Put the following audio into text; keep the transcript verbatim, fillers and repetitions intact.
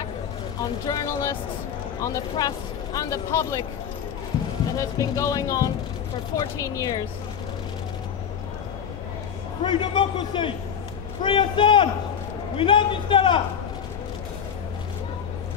On journalists, on the press, and the public that has been going on for fourteen years. Free democracy! Free Assange! We love you, Stella!